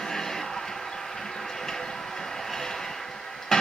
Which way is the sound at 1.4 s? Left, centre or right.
Centre.